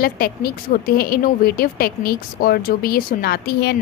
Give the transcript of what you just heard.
अलग टेक्निक्स होती हैं, इनोवेटिव टेक्निक्स, और जो भी ये सुनाती हैं।